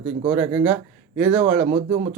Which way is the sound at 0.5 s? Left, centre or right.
Centre.